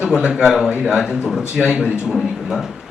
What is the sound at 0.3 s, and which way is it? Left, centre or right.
A man's voice, centre.